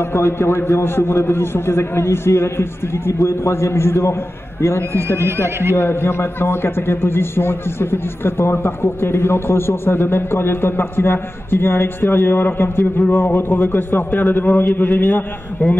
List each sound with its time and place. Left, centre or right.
0.0 s a man's voice: left
5.2 s speech: right
5.8 s a man's voice: left